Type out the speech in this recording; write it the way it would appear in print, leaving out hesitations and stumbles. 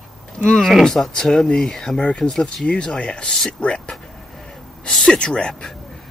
So what's that term the Americans love to use? Oh yeah, sitrep. Sitrep.